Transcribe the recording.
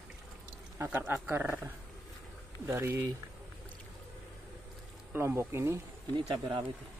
Akar-akar dari lombok ini cabai rawit.